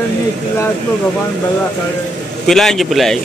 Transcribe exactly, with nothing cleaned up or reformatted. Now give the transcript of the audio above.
नहीं पिला तो भगवान भला करे। पिलाएंगे पिलाएंगे।